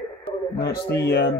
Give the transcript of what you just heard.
That's the